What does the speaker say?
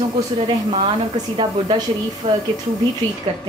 को सूरह रहमान और कसीदा बुर्दा शरीफ के थ्रू भी ट्रीट करते।